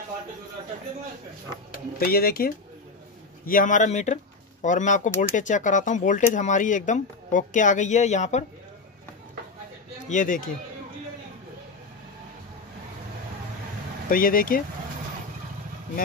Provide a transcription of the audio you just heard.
तो ये देखिए, ये हमारा मीटर, और मैं आपको वोल्टेज चेक कराता हूँ। वोल्टेज हमारी एकदम ओके आ गई है यहाँ पर, ये देखिए। तो ये देखिए, मैं